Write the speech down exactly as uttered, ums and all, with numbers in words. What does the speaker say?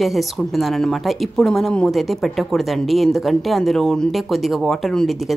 చేసేసుకుంటున్నాను అనమాట. ఇప్పుడు మనం మూత అయితే పెట్టకూడదండి, ఎందుకంటే అందులో ఉండే కొద్దిగా వాటర్ ఉండిద్ది కదా.